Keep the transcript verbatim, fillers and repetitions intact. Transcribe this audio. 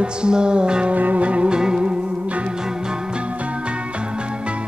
Snow.